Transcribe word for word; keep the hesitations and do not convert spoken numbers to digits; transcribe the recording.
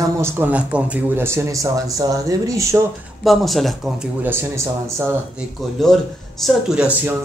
Vamos con las configuraciones avanzadas de brillo, vamos a las configuraciones avanzadas de color, saturación.